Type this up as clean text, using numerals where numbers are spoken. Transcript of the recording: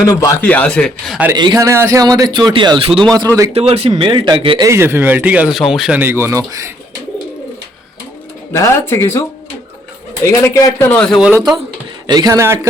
বাকি আছে। আর এইখানে আছে আমাদের চটিয়াল, শুধুমাত্র দেখতে পাচ্ছি মেলটাকে, এই যে ফিমেল, ঠিক আছে, সমস্যা নেই কোনো। দেখা যাচ্ছে কিছু? এখানে কে আটকানো আছে বলো তো? এইখানে আটকানো।